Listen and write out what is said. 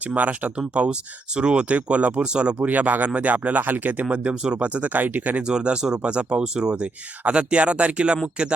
महाराष्ट्रातून पाऊस सुरू होतोय. कोल्हापूर, सोलापूर या भागांमध्ये आपल्याला हलक्या ते मध्यम स्वरूपाचा तर काही ठिकाणी जोरदार स्वरूपाचा पाऊस सुरू होतोय. आता 13 तारखेला मुख्यतः.